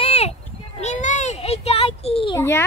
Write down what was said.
A doggy. Yeah.